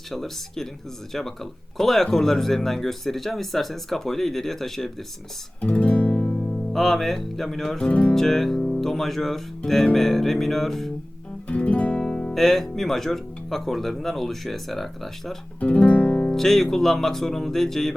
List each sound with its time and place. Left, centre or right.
0.1 s speech: centre
1.8 s speech: centre
5.5 s music: left
6.7 s speech: centre
7.8 s music: left
8.1 s speech: centre
11.4 s music: left
12.3 s speech: centre
15.6 s music: left
16.3 s speech: centre